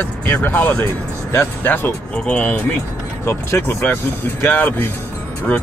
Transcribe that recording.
Every holiday. That's what will go on with me. So particularly blacks, we gotta be real.